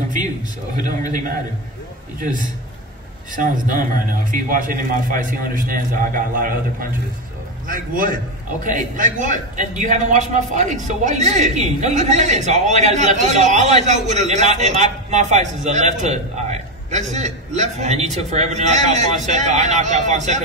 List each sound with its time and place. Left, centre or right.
3.3 s a man's voice: right